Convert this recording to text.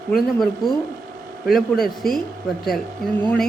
உளுந்தம்பருப்பு, வெள்ளைப்பூடு அரிசி, வற்றல், இது மூணையும்.